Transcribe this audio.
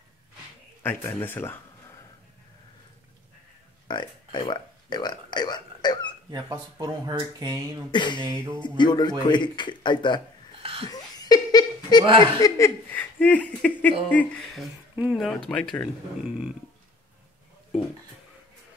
Ahí está, en ese lado. Ahí va, ahí va, ahí va, ahí va. Ya pasó por un hurricane, un tornado, un Y un earthquake. Ahí está. Wow. Oh. No, it's my turn. Ooh.